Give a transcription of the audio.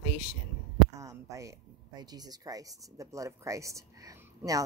Salvation by Jesus Christ, the blood of Christ. Now,